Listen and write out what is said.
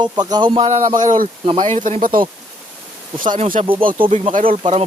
Pagkahumana na, mga idol, nga mainit na ning bato. Usa nimo siya bubo ang tubig, mga idol, para.